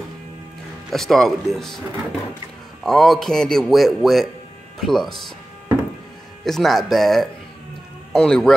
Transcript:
Let's start with this. All Candy Wet Wet Plus. It's not bad. Only